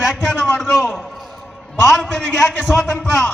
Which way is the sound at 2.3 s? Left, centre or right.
Centre.